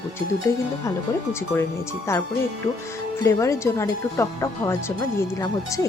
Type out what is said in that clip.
কুচি, দুটোই কিন্তু ভালো করে কুচি করে নিয়েছি। তারপরে একটু ফ্লেভারের জন্য আর একটু টকটক হওয়ার জন্য দিয়ে দিলাম হচ্ছে।